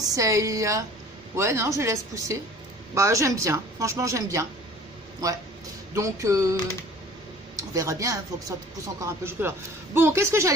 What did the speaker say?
Conseil. Ouais, non, je laisse pousser. Bah, j'aime bien. Franchement, j'aime bien. Ouais. Donc, on verra bien. Il faut que ça pousse encore un peu jusque là. Bon, qu'est-ce que j'allais